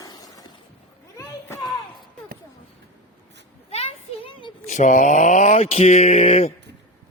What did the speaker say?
Ben senin Çaki.